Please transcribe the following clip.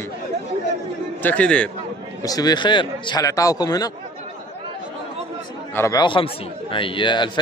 انت كي داير؟ كلشي بخير؟ شحال عطاوكم هنا؟ 54. هيا.